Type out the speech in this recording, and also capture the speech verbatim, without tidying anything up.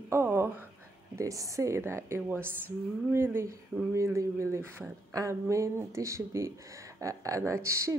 All they say that it was really, really, really fun. I mean, this should be a, an achievement.